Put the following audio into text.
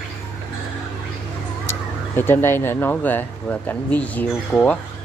Thì trên đây là nói về cảnh vi diệu của.